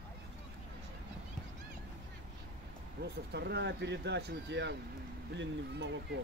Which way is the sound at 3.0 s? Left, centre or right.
Right.